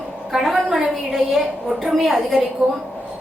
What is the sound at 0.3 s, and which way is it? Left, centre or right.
A woman's voice, centre.